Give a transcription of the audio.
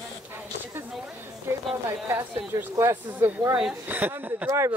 Gave all my passengers glasses of wine. I'm the driver.